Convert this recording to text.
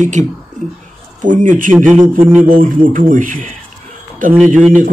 કે પુણ્ય ચીંધેલું પુણ્ય બહુ જ મોટું હોય છે. તમને જોઈને.